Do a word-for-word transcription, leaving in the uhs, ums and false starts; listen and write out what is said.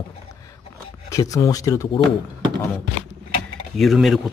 結合してるところを、あの、緩めること。